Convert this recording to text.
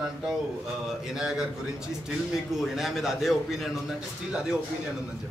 అంటావు ఇనాయా గారి గురించి? స్టిల్ మీకు ఇనాయా మీద అదే ఒపీనియన్ ఉందంటే స్టిల్ అదే ఒపీనియన్ ఉందని చెప్పి.